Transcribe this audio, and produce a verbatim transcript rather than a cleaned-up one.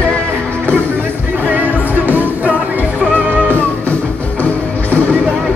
Je peux plus respirer dans ce monde parmi fort. Je du mal.